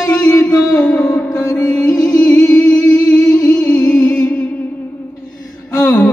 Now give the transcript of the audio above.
दो करी.